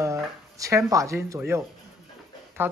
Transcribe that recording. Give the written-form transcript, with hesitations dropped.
千把斤左右。它。